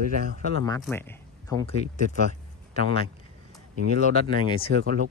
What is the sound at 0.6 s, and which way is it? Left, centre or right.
Speech, centre.